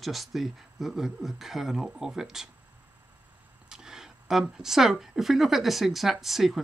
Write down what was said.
Just the kernel of it. So if we look at this exact sequence